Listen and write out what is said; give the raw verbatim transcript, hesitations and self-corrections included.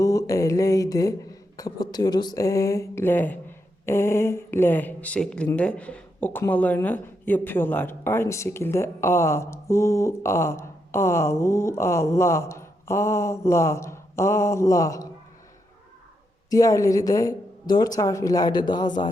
L, E, L idi. Kapatıyoruz. E, L, E, L şeklinde okumalarını yapıyorlar. Aynı şekilde A, L, A, A, L, A, La, A, La, A, La. Diğerleri de dört harflilerde daha zaten.